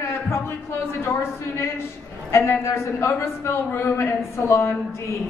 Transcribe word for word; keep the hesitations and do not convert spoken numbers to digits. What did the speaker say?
Gonna probably close the door soonish, and then there's an overspill room in Salon D.